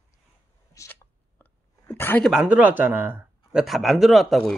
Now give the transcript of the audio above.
다 이렇게 만들어놨잖아. 다 만들어놨다고.